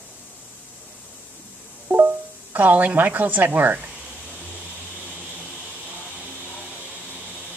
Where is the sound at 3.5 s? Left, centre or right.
Right.